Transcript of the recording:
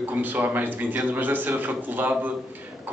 Começou há mais de 20 anos, mas deve ser a faculdade.